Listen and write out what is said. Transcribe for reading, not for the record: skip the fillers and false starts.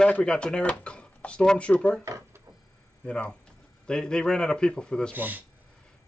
Back we got generic Stormtrooper. You know, they ran out of people for this one.